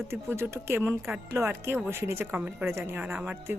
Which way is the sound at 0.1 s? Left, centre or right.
Right.